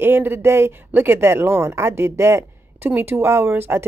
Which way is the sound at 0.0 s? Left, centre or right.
Right.